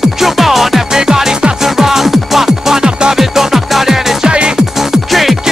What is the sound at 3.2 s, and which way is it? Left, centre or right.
Music, centre.